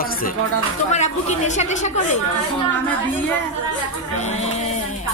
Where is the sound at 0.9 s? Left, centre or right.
Left.